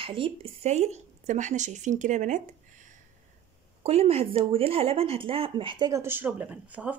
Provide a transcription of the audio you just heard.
الحليب السايل زي ما إحنا شايفين كده يا بنات. كل ما هتزودي لها لبن هتلاقيها محتاجه تشرب لبن، فهفضل.